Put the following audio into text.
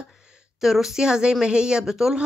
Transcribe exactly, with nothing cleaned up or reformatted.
ترصيها زي ما هي بطولها.